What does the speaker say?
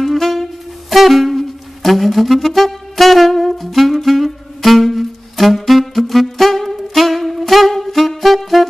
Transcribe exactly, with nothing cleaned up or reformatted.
(no speech)